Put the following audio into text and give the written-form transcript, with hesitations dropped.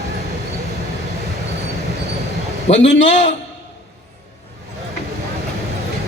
बंधूंनो.